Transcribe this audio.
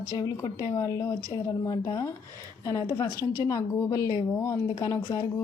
చెవులు కొట్టే వాళ్ళు వచ్చేవారు అనమాట. నేనైతే ఫస్ట్ నుంచి నాకు గూబలు లేవు, అందుకని ఒకసారి.